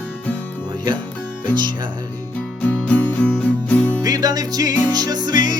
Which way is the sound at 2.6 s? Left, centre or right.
Centre.